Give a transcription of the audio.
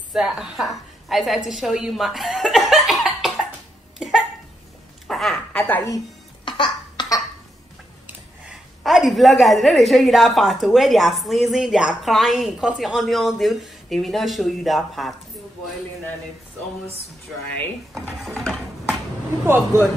So I decided to show you my How the vloggers, they don't show you that part where they are sneezing, they are crying, cutting onions, they will not show you that part. Still boiling and it's almost dry. People of God.